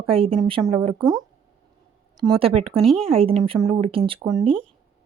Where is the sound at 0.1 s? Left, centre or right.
Right.